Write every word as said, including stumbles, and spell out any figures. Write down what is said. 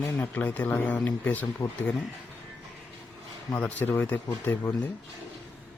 నెట్లు అయితే ఇలాగ నింపేసాం పూర్తిగానే. మొదటి చెరువు అయితే పూర్తి అయిపోయింది.